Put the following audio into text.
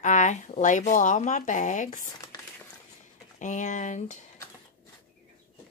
I label all my bags, and